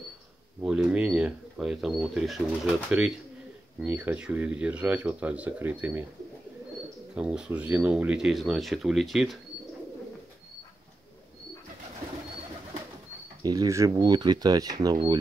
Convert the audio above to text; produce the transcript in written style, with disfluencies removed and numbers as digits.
Более-менее, поэтому вот решил уже открыть. Не хочу их держать вот так закрытыми. Кому суждено улететь, значит улетит. Или же будут летать на воле.